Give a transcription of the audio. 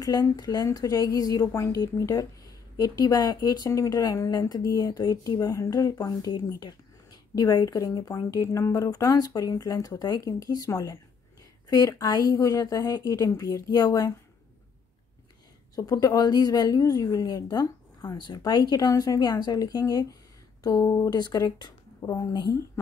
Length हो जाएगी 0.8 metre, 80 by 8 centimetre length दी है तो 80 by 100 0.8 metre. Divide करेंगे 0.8 number of turns per unit length होता है क्योंकि स्मॉल एन। फिर आई हो जाता है 8 एम्पियर दिया हुआ है। So put all these values, you will get the answer. Pi के टर्म्स में भी आंसर लिखेंगे तो it is correct, wrong नहीं।